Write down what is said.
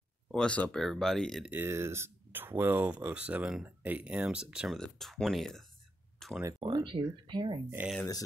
What's up, everybody? It is 12:07 a.m., September the 20th, 21. Bluetooth pairing. And this